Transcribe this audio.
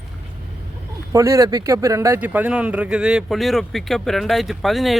Bolero pickup 2011 இருக்குது. Bolero pickup 2017.